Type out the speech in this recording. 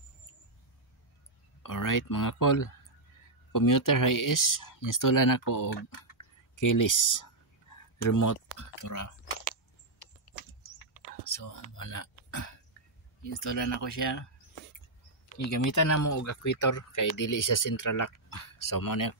Alright mga kol, commuter high S, install na ko og keyless remote tura. So wala, install na ko siya. Gamitan na mo og actuator kay dili siya central lock. So mo na.